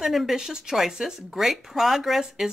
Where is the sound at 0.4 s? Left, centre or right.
Centre.